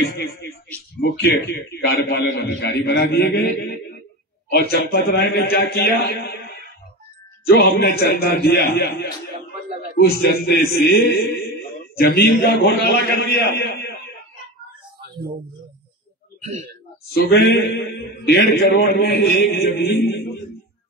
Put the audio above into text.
मुख्य कार्यपालन अधिकारी बना दिए गए। और चंपत राय ने क्या किया, जो हमने चंदा दिया उस चंदे से जमीन का घोटाला कर दिया। सुबह 1.5 करोड़ में एक जमीन।